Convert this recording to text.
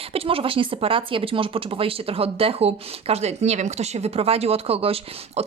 Być może właśnie separacja, być może potrzebowaliście trochę oddechu, każdy, nie wiem, ktoś się wyprowadził od kogoś.